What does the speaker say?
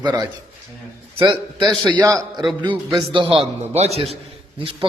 Вбирати. Це те, що я роблю бездоганно, бачиш? Ні.